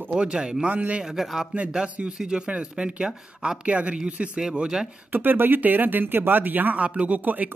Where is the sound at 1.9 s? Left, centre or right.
Right.